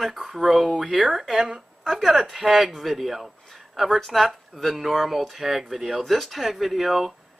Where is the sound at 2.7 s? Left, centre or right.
Centre.